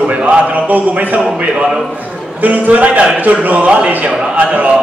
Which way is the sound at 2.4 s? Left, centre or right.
Right.